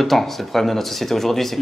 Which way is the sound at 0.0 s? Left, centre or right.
Centre.